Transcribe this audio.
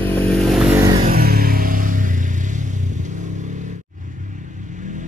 (no speech)